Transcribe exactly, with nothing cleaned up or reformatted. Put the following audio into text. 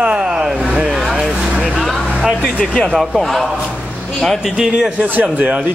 嘿，哎，哎，对这镜头讲哦，啊，弟弟你爱小闪者啊，你。